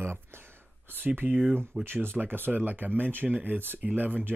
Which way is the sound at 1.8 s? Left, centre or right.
Right.